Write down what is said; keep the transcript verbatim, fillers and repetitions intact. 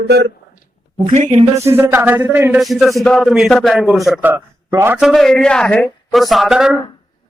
तर कुठली इंडस्ट्री जर टाकायची तर इंडस्ट्रीचा सुद्धा तुम्ही इथं प्लॅन करू शकता. प्लॉटचा जो एरिया आहे तो साधारण.